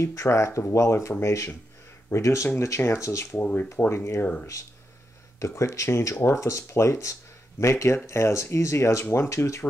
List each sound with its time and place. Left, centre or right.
0.0 s speech: left
5.4 s speech: left